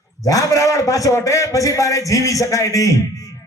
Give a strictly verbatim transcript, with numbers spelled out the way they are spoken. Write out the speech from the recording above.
જામ રાવળ પાછો હટે પછી મારે જીવી શકાય નહીં.